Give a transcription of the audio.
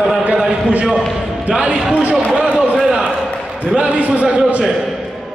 Bramka Dawid Puzio. Dawid Puzio 2-0 dla Wisły Zakroczym.